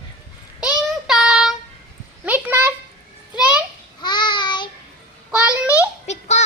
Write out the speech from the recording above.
Ting tong. Meet my friend. Hi. Call me Peacock.